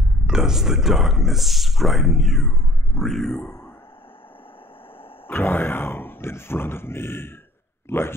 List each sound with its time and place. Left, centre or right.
0.3 s speech: centre
5.3 s speech: left